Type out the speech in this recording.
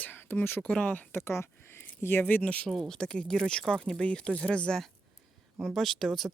тому що кора така є, видно, що в таких дірочках, ніби їх хтось гризе. Вон, бачите, оце.